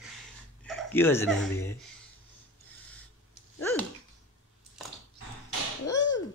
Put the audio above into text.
کیوں ہسنا پیا؟